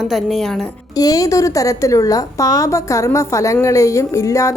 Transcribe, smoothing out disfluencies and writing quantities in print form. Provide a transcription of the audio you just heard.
തന്നെയാണ്. ഏതൊരു തരത്തിലുള്ള പാപകർമ്മ ഫലങ്ങളെയും ഇല്ലാതാ.